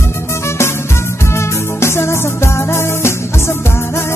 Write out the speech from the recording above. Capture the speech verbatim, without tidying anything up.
Sana santanay, asantanay.